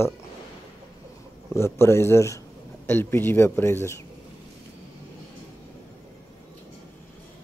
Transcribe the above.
Vaporizer, LPG vaporizer.